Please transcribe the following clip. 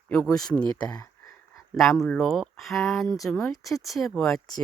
요것입니다. 나물로 한 줌을 채취해 보았지요.